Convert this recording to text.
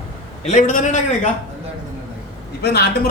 എല്ലാം ഇവിടെ തന്നെ ഉണ്ടാക്കണേക്കാ. ഇപ്പൊ നാട്ടിൻ.